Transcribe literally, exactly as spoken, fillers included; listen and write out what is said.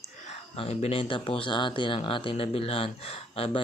Ang ibinenta po sa atin ang ating nabilhan ay.